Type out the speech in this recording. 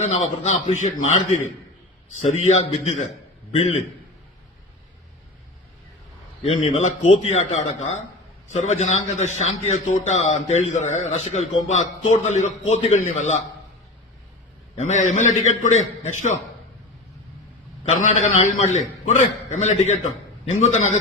ನಾವು ಅವ್ರನ್ನ ಅಪ್ರಿಶಿಯೇಟ್ ಮಾಡ್ತೀವಿ. ಸರಿಯಾಗಿ ಬಿದ್ದಿದೆ, ಬೀಳ್ಲಿ. ಏನ್ ನೀವೆಲ್ಲ ಕೋತಿ ಆಟ ಆಡಕ? ಸರ್ವ ಜನಾಂಗದ ಶಾಂತಿಯ ತೋಟ ಅಂತ ಹೇಳಿದಾರೆ ರಾಷ್ಟ್ರಕವಿ ಕೊಂಬ. ತೋಟದಲ್ಲಿರೋ ಕೋತಿಗಳು ನೀವೆಲ್ಲ. MLA ticket ಕೊಡಿ ನೆಕ್ಸ್ಟ್. ಕರ್ನಾಟಕನ ಹಾಳು ಮಾಡ್ಲಿ, ಕೊಡ್ರಿ MLA ticket. ನಿಮ್ಗೂ ತಾನೇ.